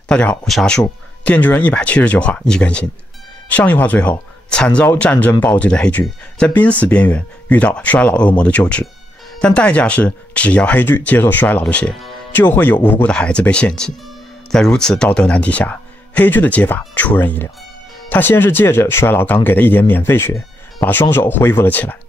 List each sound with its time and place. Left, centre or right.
0.1 s speech: centre